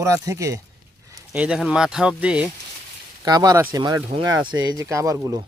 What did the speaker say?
গোড়া থেকে এই দেখেন মাথা অবধি কাবার আছে, মানে ঢোঙা আছে। এই যে কাবারগুলো।